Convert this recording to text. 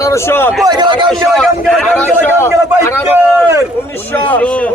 1800, 1900।